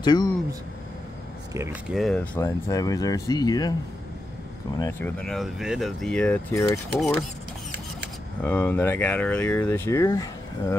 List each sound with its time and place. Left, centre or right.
0.0 s speech: centre
1.9 s speech: centre
4.7 s speech: centre
8.4 s speech: centre